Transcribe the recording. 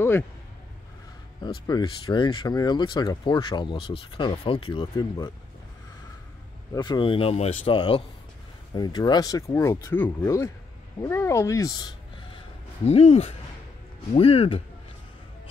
Really? That's pretty strange. I mean, it looks like a Porsche almost. It's kind of funky looking, but definitely not my style. I mean, Jurassic World 2, really? What are all these new weird